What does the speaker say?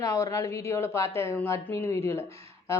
நான் ஒரு நாள் வீடியோவில் பார்த்தேன், உங்கள் அட்மின் வீடியோவில்.